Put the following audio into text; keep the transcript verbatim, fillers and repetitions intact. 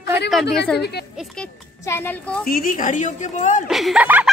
कर दिया सब। इसके चैनल को सीधी खड़ी होके बोल।